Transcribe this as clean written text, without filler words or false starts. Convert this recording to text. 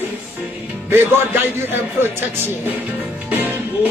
May God guide you and protect you.